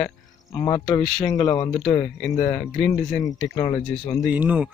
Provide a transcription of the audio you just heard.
மற்ற விஷயங்களை வந்துட்டு இந்த green design technologies வந்து இன்னும்.